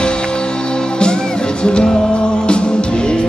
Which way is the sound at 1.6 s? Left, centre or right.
Left.